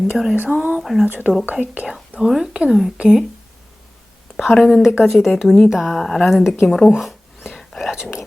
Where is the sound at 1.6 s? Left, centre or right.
Right.